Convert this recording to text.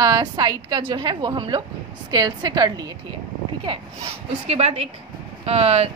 Side का जो है वो हम लोग स्केल से कर लिए, ठीक है। उसके बाद एक।